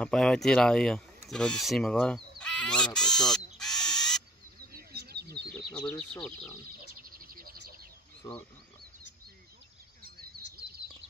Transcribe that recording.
Rapaz vai tirar aí, ó. Tirou de cima agora. Bora, rapaz, solta. Não fica trabalho de soltar, né? Solta.